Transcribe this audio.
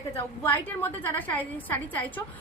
যাও, হোয়াইটের মধ্যে যারা শাড়ি চাইছো।